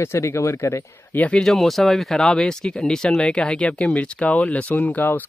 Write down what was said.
कैसे रिकवर करें, या फिर जो मौसम अभी ख़राब है इसकी कंडीशन में क्या है कि आपके मिर्च का और लहसुन का।